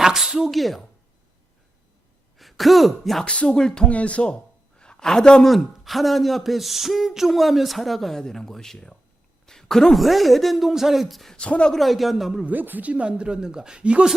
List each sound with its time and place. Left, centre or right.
0.0 s speech: centre
2.4 s speech: centre
3.4 s speech: centre
3.8 s a woman's voice: left
5.5 s speech: centre
9.5 s a sound: centre
10.0 s speech: centre
11.3 s speech: left
11.7 s speech: centre
12.5 s speech: right